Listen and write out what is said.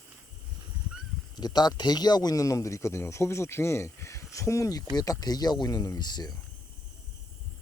이게 딱 대기하고 있는 놈들이 있거든요. 소비소충이 소문 입구에 딱 대기하고 있는 놈이 있어요.